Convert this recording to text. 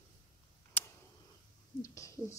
Okay.